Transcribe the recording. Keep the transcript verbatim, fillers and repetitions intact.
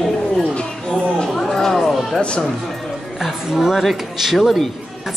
Oh, wow, that's some athletic agility. That's